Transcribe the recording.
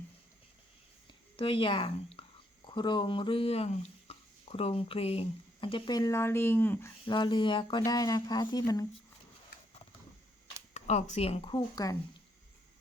ตัวอย่าง โครงเรื่อง โครงเคลงอาจจะเป็นลอลิงลอเรือก็ได้นะคะที่มัน ออกเสียงคู่กัน